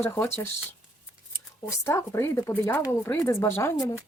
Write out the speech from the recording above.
Хочеш. Ось так прийде по дияволу, прийде з бажаннями.